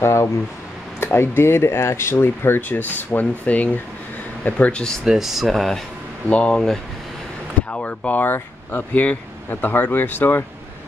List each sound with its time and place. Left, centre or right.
0.0 s speech: left
1.0 s speech: left
5.0 s speech: centre
5.5 s speech: centre
6.2 s speech: centre
7.7 s speech: left